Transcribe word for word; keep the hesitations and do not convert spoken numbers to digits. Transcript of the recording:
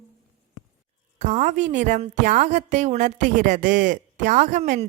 காவி நிறம் தியாகத்தை உணர்த்துகிறது. தியாகம்.